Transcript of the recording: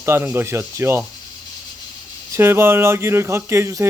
없다는 것이었지요. 제발 아기를 갖게 해주세요.